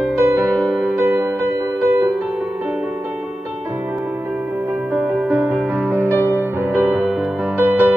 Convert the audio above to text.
(no speech)